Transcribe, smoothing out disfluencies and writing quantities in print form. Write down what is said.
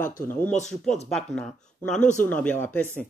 Back to now. We must report back now. Una know say una be our person.